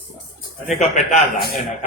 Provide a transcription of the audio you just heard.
อันนี้ก็เป็นด้านหลังนะครับ